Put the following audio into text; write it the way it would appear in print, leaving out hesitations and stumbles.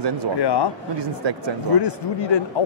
Sensor. Ja. Nur diesen Stacked-Sensor. Würdest du die denn auch